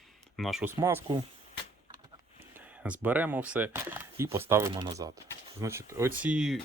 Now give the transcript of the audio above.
Нашу смазку, зберемо все і поставимо назад. Значить, оці.